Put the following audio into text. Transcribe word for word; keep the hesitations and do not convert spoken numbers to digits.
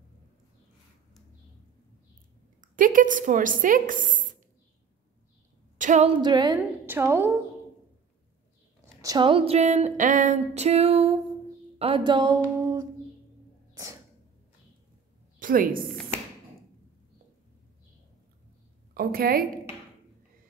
Tickets for six children, chil- children and two adult, please. Okay.